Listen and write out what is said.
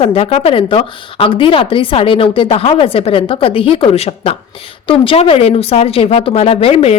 संध्याकाळपर्यंत, अगदी रात्री 9:30 ते 10 वाजेपर्यंत कधीही करू शकता. तुमच्या वेळेनुसार जेव्हा तुम्हाला वेळ मिळेल.